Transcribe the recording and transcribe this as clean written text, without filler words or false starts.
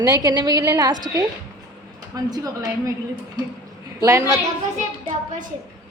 అన్నయ్యకి ఎన్ని మిగిలినాయి లాస్ట్కి? మంచిగా ఒక లైన్ మిగిలింది. లైన్ మొత్తం. డబ్బా షేప్, డబ్బా షేప్.